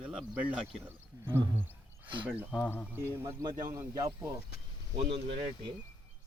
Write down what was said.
ಎಲ್ಲ ಬೆಳ್ಳು ಹಾಕಿರೋದು, ಬೆಳ್ಳು. ಈ ಮಧ್ಯ ಮಧ್ಯ ಒಂದೊಂದು ಗ್ಯಾಪು, ಒಂದೊಂದು ವೆರೈಟಿ.